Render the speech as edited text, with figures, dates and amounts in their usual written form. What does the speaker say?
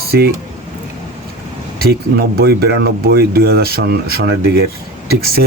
ঠিক 90, 92, 2000 সনের দিকের ঠিক।